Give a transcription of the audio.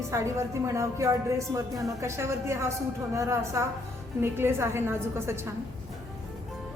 साडीवरती म्हणा किंवा ड्रेसवरती म्हणा, कशावरती हा सूट होणारा असा नेकलेस आहे, नाजूक असा छान.